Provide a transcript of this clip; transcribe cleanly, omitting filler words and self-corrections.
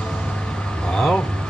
Wow.